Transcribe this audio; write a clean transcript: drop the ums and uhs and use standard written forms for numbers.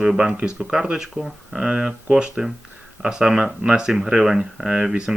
Банківську карточку кошти, а саме на 7 гривень.